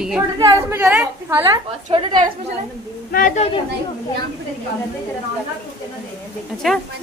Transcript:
छोटे टेरेस में चले खाला, छोटे टेरेस में चले। मैं तो अच्छा।